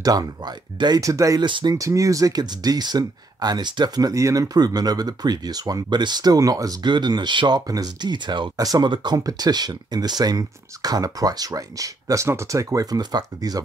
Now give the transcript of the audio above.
done right. Day to day listening to music, it's decent, and it's definitely an improvement over the previous one, but it's still not as good and as sharp and as detailed as some of the competition in the same kind of price range. That's not to take away from the fact that these are